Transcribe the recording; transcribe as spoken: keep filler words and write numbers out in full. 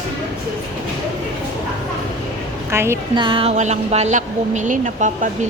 Kahit na walang balak bumili, napapabili.